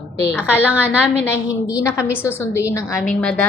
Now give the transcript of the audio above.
Akala nga namin ay hindi na kami susunduin ng aming madam.